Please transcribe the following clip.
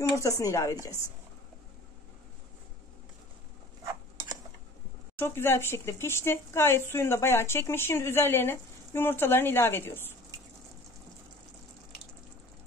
Yumurtasını ilave edeceğiz. Çok güzel bir şekilde pişti. Gayet suyunu da bayağı çekmiş. Şimdi üzerlerine yumurtalarını ilave ediyoruz.